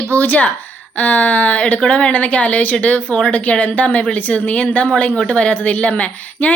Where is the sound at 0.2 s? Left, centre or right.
Left.